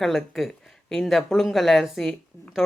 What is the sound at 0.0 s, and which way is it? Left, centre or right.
Speech, centre.